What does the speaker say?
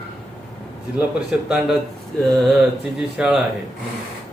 जिल्हा परिषद तांडा ची जी शाळा आहे.